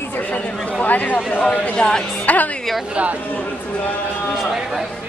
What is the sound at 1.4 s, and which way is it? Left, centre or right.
Speech, centre.